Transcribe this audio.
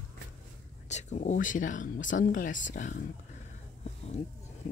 지금 옷이랑 뭐 선글라스랑.